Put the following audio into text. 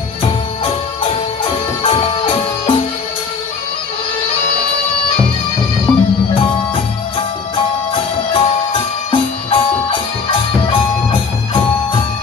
(no speech)